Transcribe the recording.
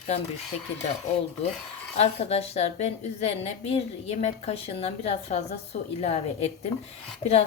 Bir şekilde oldu. Arkadaşlar, ben üzerine bir yemek kaşığından biraz fazla su ilave ettim. Biraz.